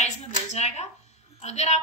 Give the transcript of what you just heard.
Price में मिल जाएगा। अगर आप